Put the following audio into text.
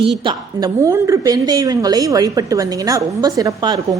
சீதா இந்த 3 பெண் தெய்வங்களை வழிபட்டு வந்தீங்கன்னா ரொம்ப சிறப்பாக இருக்கும்.